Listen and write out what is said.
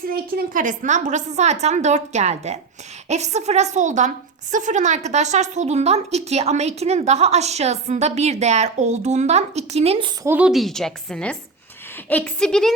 2'nin karesinden burası zaten 4 geldi. F0'a soldan 0'ın arkadaşlar solundan 2 ama 2'nin daha aşağısında bir değer olduğundan 2'nin solu diyeceksiniz. Eksi 1'in